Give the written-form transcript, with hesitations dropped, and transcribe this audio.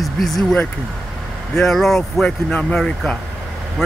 Is busy working. There are a lot of work in America.